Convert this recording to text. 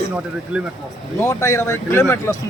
120 కిలోమీటర్లు వస్తుంది. 120 కిలోమీటర్లు వస్తుంది.